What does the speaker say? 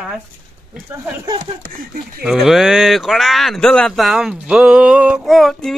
ओए, कडा नि त ला त, आम्बो, को तिमी।